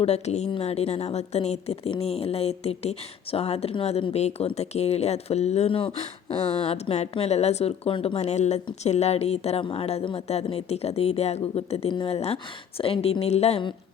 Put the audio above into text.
ಕೂಡ ಕ್ಲೀನ್ ಮಾಡಿ ನಾನು ಆವಾಗ ತಾನೇ ಎತ್ತಿರ್ತೀನಿ, ಎಲ್ಲ ಎತ್ತಿಟ್ಟು. ಸೊ ಆದ್ರೂ ಅದನ್ನು ಬೇಕು ಅಂತ ಕೇಳಿ ಅದು ಫುಲ್ಲೂ ಅದು ಮ್ಯಾಟ್ ಮೇಲೆಲ್ಲ ಸುರ್ಕೊಂಡು ಮನೆಯೆಲ್ಲ ಚೆಲ್ಲಾಡಿ ಈ ಥರ ಮಾಡೋದು, ಮತ್ತು ಅದನ್ನ ಎತ್ತಿಕೋದು ಇದೇ ಆಗೋಗುತ್ತೆ ದಿನವೆಲ್ಲ. ಸೊ ಆ್ಯಂಡ್ ಇನ್ನಿಲ್ಲ.